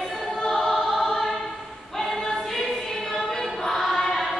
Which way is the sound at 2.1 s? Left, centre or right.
Centre.